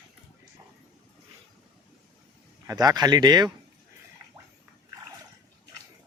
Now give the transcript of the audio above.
आता खाली ठेव.